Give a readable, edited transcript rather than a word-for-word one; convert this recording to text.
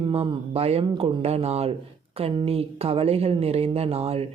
சிம்மம் பயம் கொண்ட நாள். கன்னி கவலைகள் நிறைந்த நாள்.